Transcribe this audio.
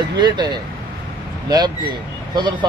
Graduate हैं नैब के सदर।